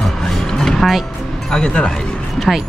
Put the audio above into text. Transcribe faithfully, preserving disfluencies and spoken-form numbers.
はい。はい。上げたら入る。はい。